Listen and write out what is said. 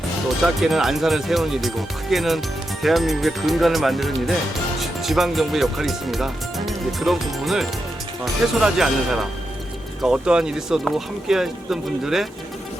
또 작게는 안산을 세우는 일이고 크게는 대한민국의 근간을 만드는 일에 지방정부의 역할이 있습니다. 그런 부분을 훼손하지 않는 사람, 그러니까 어떠한 일이 있어도 함께했던 분들의